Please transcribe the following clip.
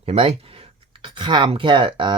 เห็นไหม ข้ามแค่